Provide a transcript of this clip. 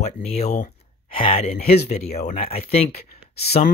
What Neil had in his video. And I think some